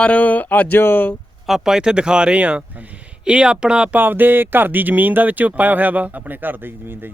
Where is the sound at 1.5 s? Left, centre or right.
Centre.